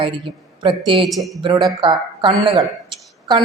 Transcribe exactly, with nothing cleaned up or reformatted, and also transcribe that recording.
ആയിരിക്കും. പ്രത്യേകിച്ച് ഇവരുടെ കണ്ണുകൾ.